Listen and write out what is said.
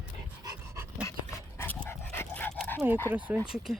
Мої красунчики.